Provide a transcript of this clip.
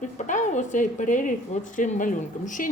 Співпадає оцей переріз от з цим малюнком чи